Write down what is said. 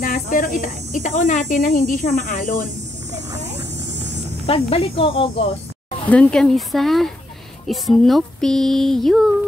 Pero itaon natin na hindi siya maalon. Pagbalik ko August. Doon kami sa Snoopy. You.